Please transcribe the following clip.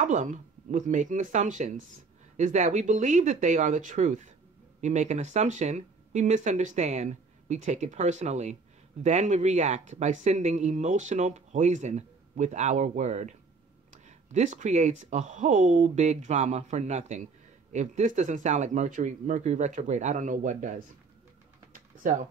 Problem with making assumptions is that we believe that they are the truth. We make an assumption, we misunderstand, we take it personally. Then we react by sending emotional poison with our word. This creates a whole big drama for nothing. If this doesn't sound like Mercury retrograde, I don't know what does. So